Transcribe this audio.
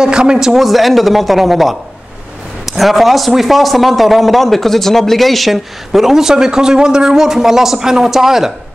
Coming towards the end of the month of Ramadan. Now for us, we fast the month of Ramadan because it's an obligation, but also because we want the reward from Allah subhanahu wa ta'ala.